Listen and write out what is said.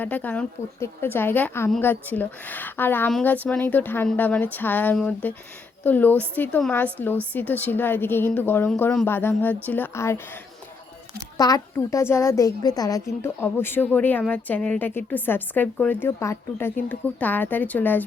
কারণ প্রত্যেকটা জায়গায় আম গাছ ছিল, আর আম গাছ মানেই তো ঠান্ডা, মানে ছায়ার মধ্যে। তো লস্যি তো মাস্ট, লস্যি তো ছিল। আর এদিকে কিন্তু গরম গরম বাদাম ভাজছিল। আর পার্ট 2টা যারা দেখবে তারা কিন্তু অবশ্য করেই আমার চ্যানেলটাকে একটু সাবস্ক্রাইব করে দিও। পার্ট 2টা কিন্তু খুব তাড়াতাড়ি চলে আসবে।